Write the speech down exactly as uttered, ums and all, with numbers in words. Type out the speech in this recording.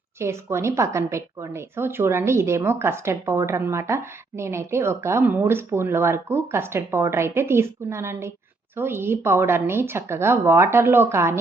చేసుకొని పక్కన పెట్టుకోండి. సో చూడండి, ఇదేమో కస్టర్డ్ పౌడర్ అనమాట. నేనైతే ఒక మూడు స్పూన్ల వరకు కస్టర్డ్ పౌడర్ అయితే తీసుకున్నానండి. సో ఈ పౌడర్ని చక్కగా వాటర్లో కానీ